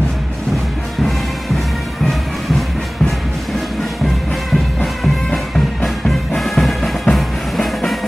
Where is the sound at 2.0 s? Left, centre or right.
Centre.